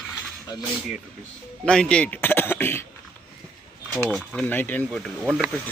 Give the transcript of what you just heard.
அது 98 ருபீஸ். 98. ஓ, இது 99 போயிட்டுருக்கு. 1 ருபீஸ்.